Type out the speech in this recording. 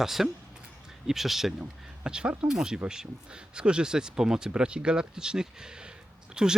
Czasem i przestrzenią. A czwartą możliwością skorzystać z pomocy braci galaktycznych, którzy